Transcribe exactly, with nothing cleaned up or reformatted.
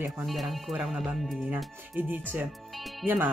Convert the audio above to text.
Quando era ancora una bambina, e dice: mia madre